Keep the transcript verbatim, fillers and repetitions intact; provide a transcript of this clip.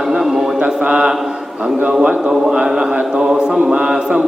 นะโมตัสสะภะคะวะโตอะระหะโตสัมมาสัม